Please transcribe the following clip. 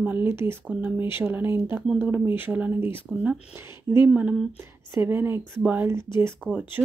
మళ్ళీ తీసుకున్నాం మీషోలోనే. ఇంతకుముందు కూడా మీషోలోనే తీసుకున్నా. ఇది మనం 7 ఎగ్స్ బాయిల్ చేసుకోవచ్చు.